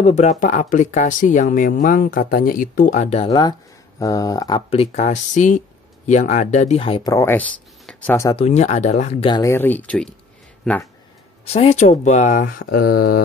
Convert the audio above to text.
Beberapa aplikasi yang memang katanya itu adalah aplikasi yang ada di HyperOS. Salah satunya adalah galeri, cuy. Nah, saya coba.